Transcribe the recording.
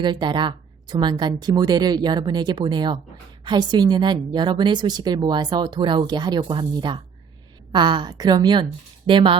따라 조만간 디모데를 여러분에게 보내어 할 수 있는 한 여러분의 소식을 모아서 돌아오게 하려고 합니다. 아, 그러면 내 마음.